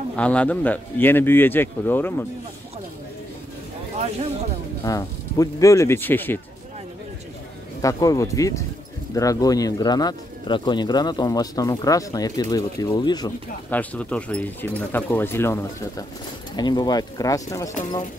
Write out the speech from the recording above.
Anladım da yeni büyüyecek bu, doğru mu? Bu kadar olur. Ağaçlar bu kadar olur. Ha, bu böyle bir çeşit. Aynen böyle çeşit. Такой вот вид драгоний гранат. Драконий гранат, он в основном красный. Я впервые вот его увижу. Кажется, вы тоже видите именно такого зеленого цвета. Они бывают красные в основном.